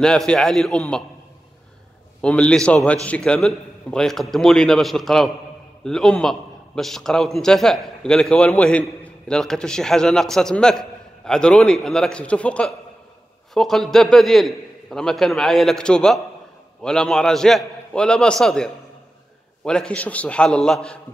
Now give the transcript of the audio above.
نافعة للأمة. وملي صوب هذا الشيء كامل بغى يقدموا لينا باش نقراوه للأمة، باش تقراو وتنتفع. قال لك هو المهم الا لقيتو شي حاجة ناقصه تماك عذروني، أنا راه كتبته فوق الدابة ديالي، راه ما كان معايا لا كتوبة ولا مراجع ولا مصادر. ولكن شوف سبحان الله.